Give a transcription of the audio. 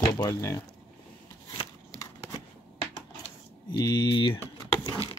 Глобальные. И